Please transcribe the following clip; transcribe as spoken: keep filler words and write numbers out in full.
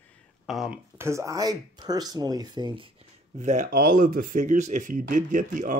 Um, 'cause I personally think that all of the figures, if you did get the